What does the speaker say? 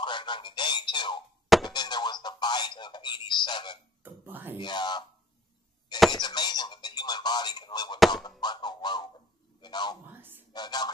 Around during the day, too. But then there was the bite of 87. The bite? Yeah. It's amazing that the human body can live without the frontal lobe, you know? What? Now,